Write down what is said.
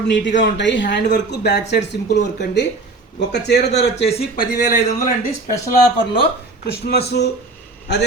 నీట్గా ఉంటాయి. Hand work, back side simple work అండి. ఒక చీర ధర వచ్చేసి 10,500 అండి. స్పెషల్ ఆఫర్లో క్రిస్మస్ అదే.